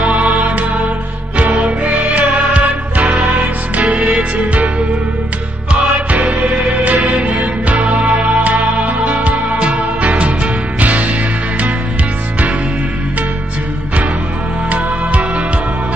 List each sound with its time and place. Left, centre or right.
0.0 s music: right
14.7 s music: right